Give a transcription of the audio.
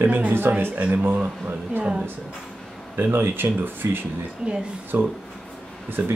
That means this one is animal lah. Yeah. Then now you change to fish, is it? Yes. So it's a big.